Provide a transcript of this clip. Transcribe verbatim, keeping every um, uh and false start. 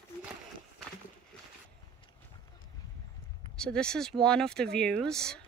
So this is one of the views.